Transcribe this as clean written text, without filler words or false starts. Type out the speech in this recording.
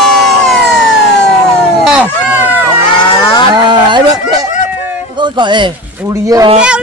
Ayo, Dek. Kok ulie.